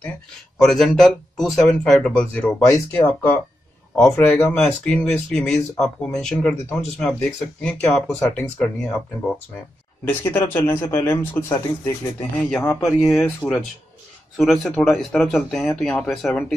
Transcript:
हैं। हॉरिजॉन्टल 27500 22 के आपका ऑफ रहेगा। मैं स्क्रीन में इसकी इमेज आपको मेंशन कर देता हूँ जिसमें आप देख सकते हैं क्या आपको सेटिंग्स करनी है अपने बॉक्स में। डिस्क की तरफ चलने से पहले हम कुछ सेटिंग्स देख लेते हैं। यहाँ पर ये है सूरज, सूरज से थोड़ा इस तरफ चलते हैं तो यहाँ पे 70।